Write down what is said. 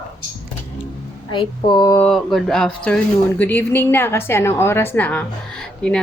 Ay po, good afternoon. Good evening na kasi anong oras na ah. Tingnan.